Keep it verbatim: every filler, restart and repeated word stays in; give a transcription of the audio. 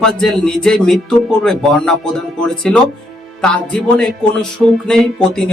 নিজেই মৃত্যুর পূর্বে বর্ণনা প্রদান করেছিল, তার জীবনে কোনো সুখ নেই, প্রতিনিয়ত।